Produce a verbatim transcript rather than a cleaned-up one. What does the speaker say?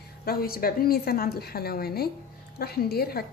راهو يتباع بالميزان عند الحلواني. راح ندير هكا.